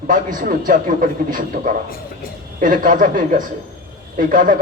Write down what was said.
বাকি ছিল জাতীয় পার্টিকে নিষিদ্ধ করা। এটা কাজা হয়ে গেছে। এই কাজা।